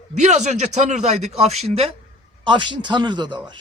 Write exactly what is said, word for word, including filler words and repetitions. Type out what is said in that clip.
Biraz önce Tanır'daydık Afşin'de. Afşin Tanır'da da var.